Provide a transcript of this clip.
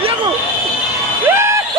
Yako.